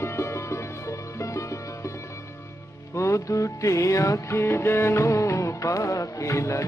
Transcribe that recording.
ও দুটি আঁখি যেন পাখি।